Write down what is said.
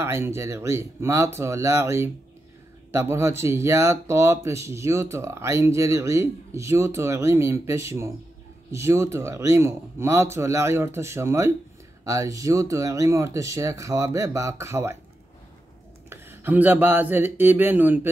আইন জের ই, মা তো লা ই। তারপর হচ্ছে ইয়া ত পেশ ইউ তো আইন জের ই, ইউ তো ই মিম পেশ মু, ইউ তো ইমু। মা তো লাই অর্থ সময়, আর ইউ তো ইমু অর্থ সে খাওয়াবে বা খাওয়ায়। হামজা বাজের ইবে নুন।